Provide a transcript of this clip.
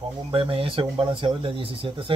Pongo un BMS, un balanceador de 17